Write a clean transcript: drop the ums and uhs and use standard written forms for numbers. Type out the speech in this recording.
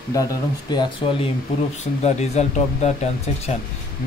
Data rooms to actually improves the result of the transaction.